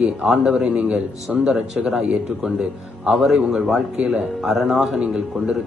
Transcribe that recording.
ஆண்டவரை நீங்கள் சொந்த இரட்சகராய் ஏற்றுக்கொண்டு அவரை உங்கள் வாழ்க்கையில அரணாக நீங்கள் கொண்டிருக்க.